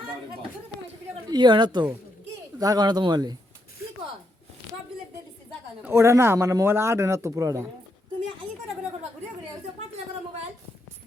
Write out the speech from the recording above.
ইয়ে হয় না তো, জায়গা হয় না তো মোবাইলে। কি কয়, সব ডিলেট দিয়ে দিছি, জায়গা না। ওটা না, মানে মোবাইল আটে না তো পুরোটা। তুমি আই করে করে করবা, ঘুরে ঘুরে ওই যে পাতলা করে মোবাইল।